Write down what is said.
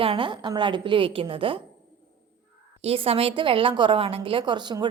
ആണ് നമ്മൾ അടുപ്പിൽ വെക്കുന്നത്. ഈ സമയത്ത് വെള്ളം കുറവാണെങ്കിൽ കുറച്ചും കൂടെ.